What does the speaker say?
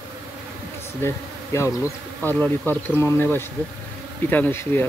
İkisi de yavrulu. Arılar yukarı tırmanmaya başladı. Bir tane şuraya.